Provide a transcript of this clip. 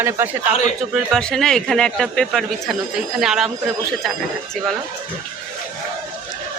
পাশে কাপড় চোপড়ের পাশে না এখানে একটা পেপার বিছানো, তো এখানে আরাম করে বসে চাটা খাচ্ছি বলো।